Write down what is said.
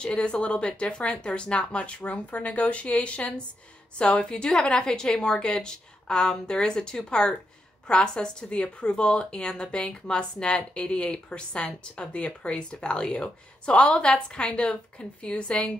It is a little bit different. There's not much room for negotiations. So if you do have an FHA mortgage, there is a two-part process to the approval, and the bank must net 88% of the appraised value. So all of that's kind of confusing.